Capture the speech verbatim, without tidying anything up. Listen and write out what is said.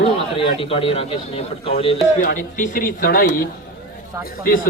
मात्र या ठिकाणी राकेशने पटकावलेली आणि तिसरी चढाई तीस.